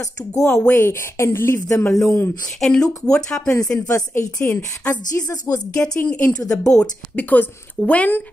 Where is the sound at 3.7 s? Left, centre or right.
Left.